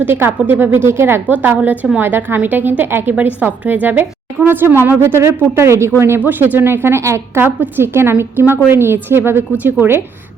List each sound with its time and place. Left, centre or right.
0.0 s a woman's voice: right
1.3 s a woman's voice: right
3.2 s a woman's voice: right
6.1 s a woman's voice: right